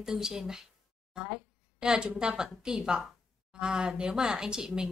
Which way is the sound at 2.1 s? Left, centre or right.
Centre.